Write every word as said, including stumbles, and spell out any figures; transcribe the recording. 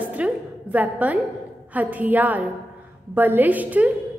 अस्त्र, वेपन, हथियार। बलिष्ठ।